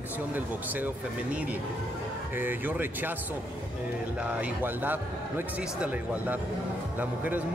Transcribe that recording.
Del boxeo femenil. Yo rechazo la igualdad, no existe la igualdad. La mujer es